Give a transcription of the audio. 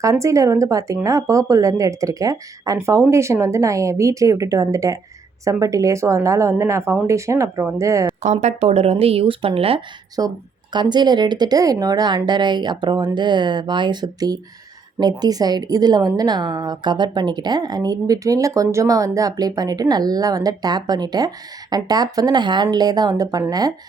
Concealer வந்து பார்த்திங்கன்னா பர்பிள்லேருந்து எடுத்திருக்கேன். அண்ட் ஃபவுண்டேஷன் வந்து நான் என் வீட்டிலேயே விட்டுட்டு வந்துட்டேன் செம்பட்டிலே. ஸோ அதனால் வந்து நான் ஃபவுண்டேஷன் அப்புறம் வந்து காம்பேக்ட் பவுடர் வந்து யூஸ் பண்ணல. ஸோ கன்சீலர் எடுத்துகிட்டு என்னோடய அண்டர் ஐ அப்புறம் வந்து வாயை சுற்றி நெத்தி சைடு இதில் வந்து நான் கவர் பண்ணிக்கிட்டேன். அண்ட் இன் பிட்வீனில் கொஞ்சமாக வந்து அப்ளை பண்ணிவிட்டு நல்லா வந்து டேப் பண்ணிட்டேன். அண்ட் டேப் வந்து நான் ஹேண்ட்லேயே தான் வந்து பண்ணேன்.